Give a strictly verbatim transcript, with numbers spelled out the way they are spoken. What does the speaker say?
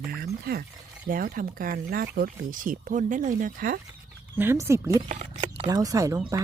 น้ำค่ะ แล้วทำการราดรดหรือฉีดพ่นได้เลยนะคะ น้ำสิบลิตร เราใส่ลงไป